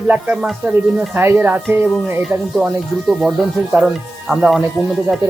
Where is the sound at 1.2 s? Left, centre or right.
Right.